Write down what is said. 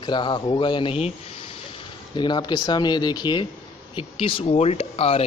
रहा होगा या नहीं, लेकिन आपके सामने ये देखिए 21 वोल्ट आ रही।